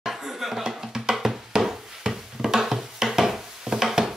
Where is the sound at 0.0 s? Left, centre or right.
Centre.